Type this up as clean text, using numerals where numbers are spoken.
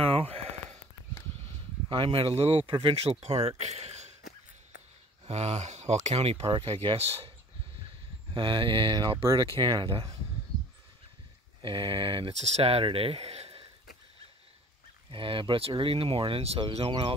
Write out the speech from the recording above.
Now, I'm at a little provincial park, well, county park, I guess, in Alberta, Canada. And it's a Saturday, but it's early in the morning, so there's no one out.